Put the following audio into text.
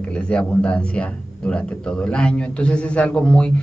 Que les dé abundancia durante todo el año. Entonces es algo muy